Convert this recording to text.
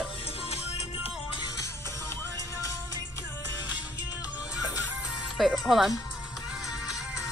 Wait, hold on.